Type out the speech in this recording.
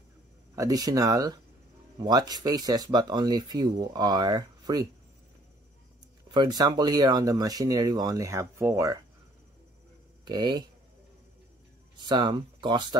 additional watch faces, but only few are free. For example, here on the machinery, we only have 4. Okay, some cost.